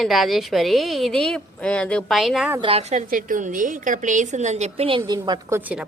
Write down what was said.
రాజేశ్వరి. ఇది అది పైన ద్రాక్ష చెట్టు ఉంది. ఇక్కడ ప్లేస్ ఉందని చెప్పి నేను దీన్ని పట్టుకొచ్చిన.